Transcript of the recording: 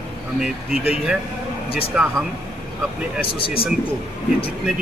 हमें दी गई है, जिसका हम अपने एसोसिएशन को के जितने भी।